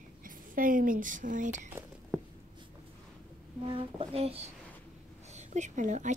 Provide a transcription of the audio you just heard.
A foam inside. Now I've got this Squishmallow. I